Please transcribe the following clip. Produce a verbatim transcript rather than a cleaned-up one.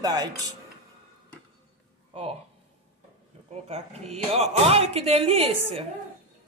Ó, vou colocar aqui, ó. Olha que delícia!